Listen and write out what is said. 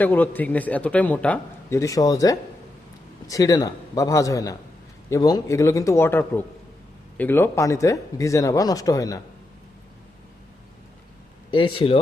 এগুলোর থিকনেস এতটাই মোটা যেটি সহজে ছিঁড়ে না বা ভাঁজ হয় না, এবং এগুলো কিন্তু ওয়াটারপ্রুফ, এগুলো পানিতে ভিজে না বা নষ্ট হয় না। এই ছিল।